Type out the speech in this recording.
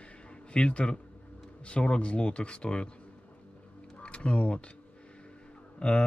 Фильтр 40 злотых стоит. Вот.